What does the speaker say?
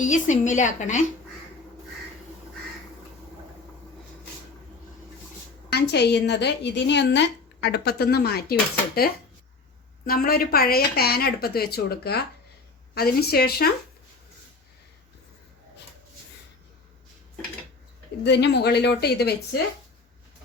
ഈ സിമ്മിലാക്കണേ. ഞാൻ ചെയ്യുന്നത് ഇതിനെ ഒന്ന് അടുപ്പത്തുനിന്ന് മാറ്റി വെച്ചിട്ട് നമ്മളൊരു പഴയ പാൻ അടുപ്പത്ത് വെച്ച് കൊടുക്കുക. അതിനുശേഷം ഇതിന് മുകളിലോട്ട് ഇത് വെച്ച്.